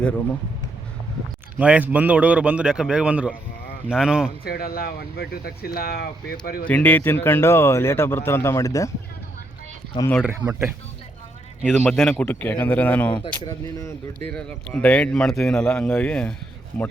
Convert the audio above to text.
Room. ಗಾಯಸ್ ಬಂದು ಹುಡುಗರು ಬಂದರು, ಯಾಕೆ ಬೇಗ ಬಂದರು. ನಾನು ಒಂದ್ ಸೈಡ್ ಅಲ್ಲ, 1/2 ತಗ್ಸಿಲ್ಲ ಪೇಪರ್. ತಿಂಡಿ ತಿನ್ಕೊಂಡು ಲೇಟಾಗಿ ಬರ್ತಾರಂತ ಮಾಡಿದ್ದೆ. ನಮ್ಮ ನೋಡ್ರಿ ಮೊಟ್ಟೆ, ಇದು ಮಧ್ಯಾಹ್ನ ಊಟಕ್ಕೆ. ಯಾಕಂದರೆ ನಾನು ತಗ್ಸಿರೋದು ನೀನು ದುಡ್ಡಿರಲ್ಲಪ್ಪ. ಡಯಟ್ ಮಾಡ್ತಿದ್ದೀನಲ್ಲ, ಹಂಗಾಗಿ ಮೊಟ್ಟೆ.